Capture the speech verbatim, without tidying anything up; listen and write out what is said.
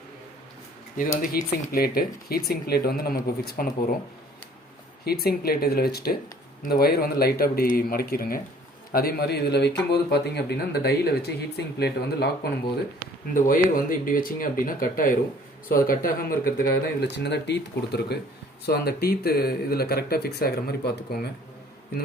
இது வந்து heat sink plate. Heat sink plate வந்து நம்ம இப்போ ஃபிக்ஸ் பண்ண போகிறோம். Heat sink plate இதில் வச்சுட்டு இந்த ஒயர் வந்து லைட்டாக அப்படி மடக்கிடுங்க. அதே மாதிரி இதில் வைக்கும்போது பார்த்தீங்க அப்படின்னா இந்த டையில் வச்சு ஹீட் சிங்க் பிளேட்டை வந்து லாக் பண்ணும்போது இந்த ஒயர் வந்து இப்படி வச்சிங்க அப்படின்னா கட் ஆயிரும். ஸோ அது கட் ஆகாமல் இருக்கிறதுக்காக தான் இதில் சின்னதாக டீத் கொடுத்துருக்கு. ஸோ அந்த டீத்து இதில் கரெக்டாக ஃபிக்ஸ் ஆகிற மாதிரி பார்த்துக்கோங்க. இந்த.